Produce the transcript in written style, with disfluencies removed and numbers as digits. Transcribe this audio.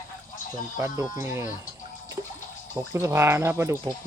ส่วนปลาดุกนี่6 พฤษภานะครับปลาดุก6